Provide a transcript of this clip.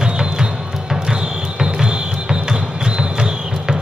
(no speech)